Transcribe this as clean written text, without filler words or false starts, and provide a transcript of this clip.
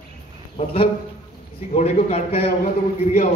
मतलब किसी घोड़े को काट खाया होगा तो वो गिर गया।